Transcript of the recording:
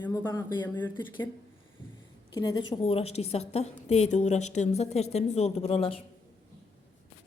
O bana kıyamıyor derken yine de çok uğraştıysak da değdi uğraştığımıza, tertemiz oldu buralar.